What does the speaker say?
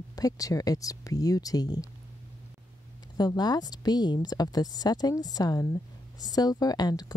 Picture its beauty. The last beams of the setting sun, silver and